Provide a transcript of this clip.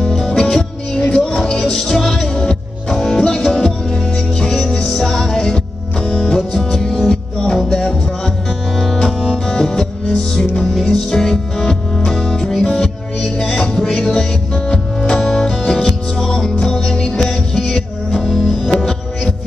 They come and go in stride, like a woman that can't decide what to do with all that pride. With unassuming strength, great fury and great length, it keeps on pulling me back here, but I refuse.